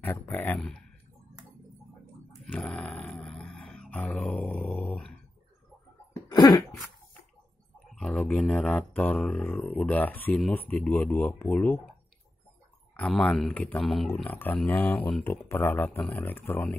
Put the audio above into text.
RPM. Nah, kalau generator udah sinus di 220 aman kita menggunakannya untuk peralatan elektronik.